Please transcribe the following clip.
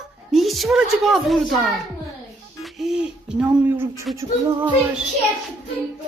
Ne işi var acaba burada? Hey, İnanmıyorum çocuklar.